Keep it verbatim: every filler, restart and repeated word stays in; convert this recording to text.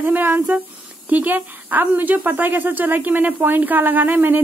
मेरा आंसर, ठीक है। अब मुझे पता कैसा चला कि मैंने पॉइंट कहाँ लगाना है, मैंने।